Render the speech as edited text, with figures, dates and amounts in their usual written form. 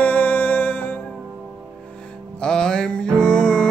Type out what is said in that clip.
I'm yours.